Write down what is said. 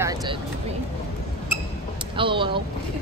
I did. Me. LOL.